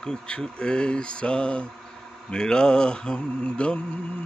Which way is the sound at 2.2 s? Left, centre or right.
Centre.